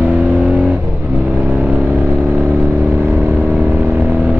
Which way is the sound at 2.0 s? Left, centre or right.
Right.